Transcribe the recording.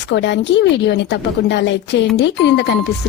తెలుసుకోవడానికి వీడియోని తప్పకుండా లైక్ చేయండి. క్రింద కనిపిస్తున్న